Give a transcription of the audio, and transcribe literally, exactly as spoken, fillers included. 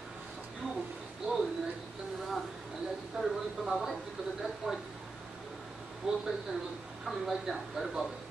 A few of them exploded, and I just turned around and I just started running for my life because at that point, World Trade Center was coming right down, right above us.